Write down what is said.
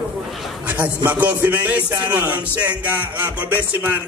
Makofi mengi sana kwa Mshenga, kwa Bestman.